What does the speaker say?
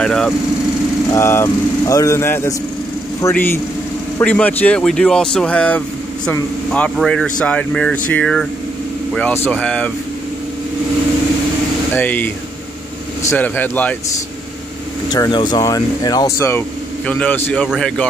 Up. Other than that, that's pretty much it. We do also have some operator side mirrors here. We also have a set of headlights. You can turn those on. And also, you'll notice the overhead guard.